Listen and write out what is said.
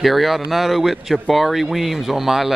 Gary Ottinato with Jabari Weems on my left.